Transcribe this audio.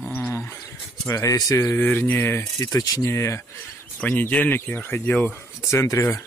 А если вернее и точнее, в понедельник я ходил в центре.